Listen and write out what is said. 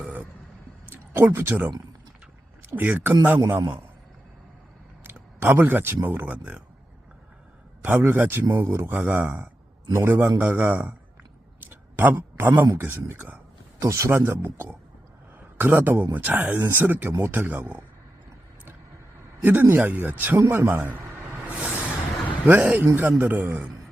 골프처럼 이게 끝나고 나면 밥을 같이 먹으러 간대요. 밥을 같이 먹으러 가가 노래방 가가 밥만 먹겠습니까? 또 술 한잔 먹고 그러다 보면 자연스럽게 모텔 가고 이런 이야기가 정말 많아요. 왜 인간들은